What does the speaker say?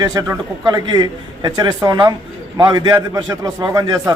చేసేటువంటి కుక్కలకి హెచ్చరిస్తూ ఉన్నాం. మా విద్యార్థి పరిషత్తులో స్లోగన్ చేస్తారు.